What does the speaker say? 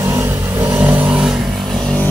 (no speech)